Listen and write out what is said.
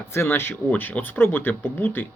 Це наші очі. От спробуйте побути.